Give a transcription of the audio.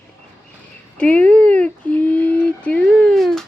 টুকি টুকি।